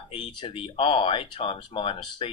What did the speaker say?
E to the I times minus theta.